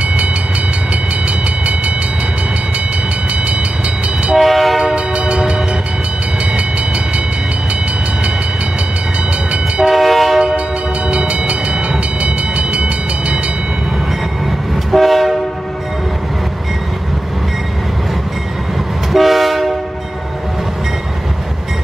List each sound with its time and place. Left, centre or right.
4.4 s train: centre
4.9 s train: right
9.8 s train: centre
11.1 s train: right
14.9 s train: centre
19.1 s train: centre